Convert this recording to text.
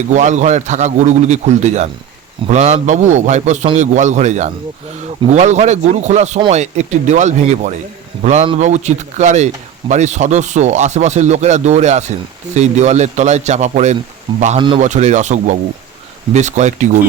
গোয়াল ঘরে থাকা গরুগুলিকে খুলতে যান। ভোলানাথবাবুও ভাইপোর সঙ্গে গোয়াল ঘরে যান। গোয়াল ঘরে গরু খোলার সময় একটি দেওয়াল ভেঙে পড়ে। ভোলানাথবাবু চিৎকারে বাড়ির সদস্য আশেপাশের লোকেরা দৌড়ে আসেন। সেই দেওয়ালের তলায় চাপা পড়েন 52 বছরের অশোকবাবু, বেশ কয়েকটি গরু।